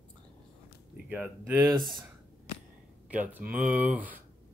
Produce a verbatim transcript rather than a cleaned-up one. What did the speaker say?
You got this, got the move.